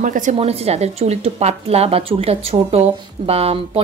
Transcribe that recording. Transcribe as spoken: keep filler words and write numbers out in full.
আমার কাছে মনে হচ্ছে যাদের চুল একটু পাতলা বা চুলটা ছোট বা।